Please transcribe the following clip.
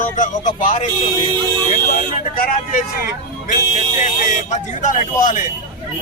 ఒక ఫారెస్ట్ ఉంది, ఎన్వైరన్మెంట్ ఖరాబ్ చేసి మీరు చెత్త చేస్తే మా జీవితాలు ఎటు పోవాలి?